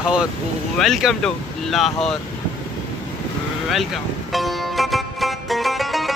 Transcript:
Lahore, welcome to Lahore, welcome.